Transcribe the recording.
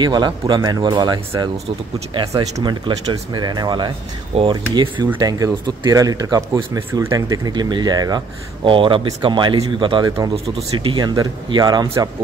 ये वाला पूरा मैनुअल वाला हिस्सा है दोस्तों। तो कुछ ऐसा इंस्ट्रूमेंट क्लस्टर इसमें रहने वाला है। और ये फ्यूल टैंक है दोस्तों, 13 लीटर का आपको इसमें फ्यूल टैंक देखने के लिए मिल जाएगा। और अब इसका माइलेज भी बता देता हूँ दोस्तों। तो सिटी के अंदर ये आराम से आपको